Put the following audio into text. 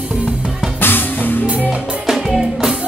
(no speech)